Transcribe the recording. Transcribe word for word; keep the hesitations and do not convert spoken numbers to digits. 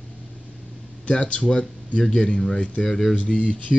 That's what you're getting right there. There's the E Q.